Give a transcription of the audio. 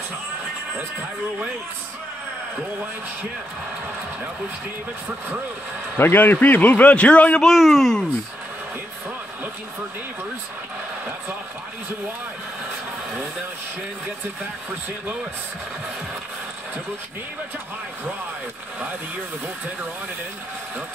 As Kyrou waits. Goal line Schenn. Now Buchnevich for Krug. Try to get on your feet, Blue fans, cheer on your Blues. In front, looking for Neighbors. That's off bodies and wide. And now Schenn gets it back for St. Louis. To Buchnevich, a high drive by the year, the goaltender on and in. Now